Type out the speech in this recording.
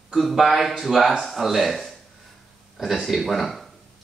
Goodbye to us and left. Es decir, bueno,